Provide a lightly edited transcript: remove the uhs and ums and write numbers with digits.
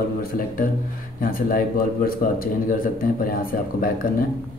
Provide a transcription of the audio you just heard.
Wallpaper selector, यहाँ से live wallpapers को आप चेंज कर सकते हैं, पर यहाँ से आपको बैक करना है।